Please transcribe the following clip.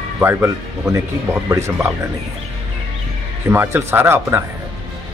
Viable होने की बहुत बड़ी संभावना नहीं है। हिमाचल सारा अपना है।